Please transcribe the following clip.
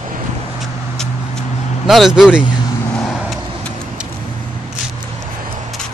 Not his booty.